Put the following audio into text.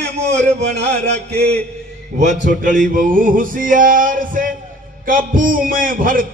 मोर बना रखे। वा छोटली बहू होशियार सै, काबू में भरत।